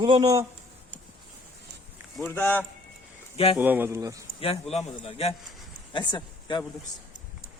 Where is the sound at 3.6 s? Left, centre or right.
Centre.